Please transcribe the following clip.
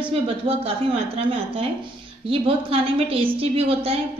इसमें बथुआ काफ़ी मात्रा में आता है। ये बहुत खाने में टेस्टी भी होता है।